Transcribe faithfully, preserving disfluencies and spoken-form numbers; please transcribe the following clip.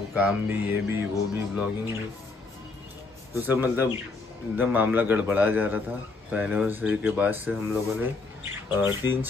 काम भी, ये भी, वो भी, ब्लॉगिंग भी, तो सब मतलब एकदम मामला गड़बड़ा जा रहा था। तो एनिवर्सरी के बाद से हम लोगों ने तीन।